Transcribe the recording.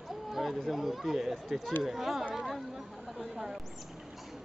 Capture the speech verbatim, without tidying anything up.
जैसे मूर्ति है, स्टेच्यू है। हाँ।